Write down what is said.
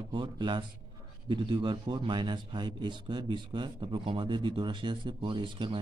Four plus b to the power four minus five a square b square, তারপর কমা দিয়ে দ্বিতীয় রাশি আছে ফোর এ স্কোয়ার।